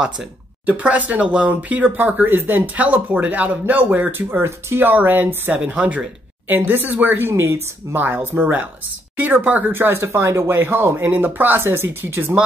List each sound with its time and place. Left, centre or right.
0.7 s speech: right
4.4 s speech: right
4.8 s speech: right
6.5 s speech: right
9.8 s speech: right
10.5 s speech: right